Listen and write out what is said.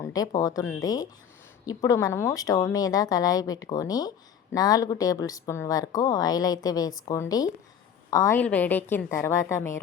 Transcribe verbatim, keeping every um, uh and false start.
ఉంటే పోతుంది. ఇప్పుడు మనము స్టవ్ మీద కళాయి పెట్టుకొని నాలుగు టేబుల్ స్పూన్ల వరకు ఆయిల్ అయితే వేసుకోండి. ఆయిల్ వేడెక్కిన తర్వాత మీరు.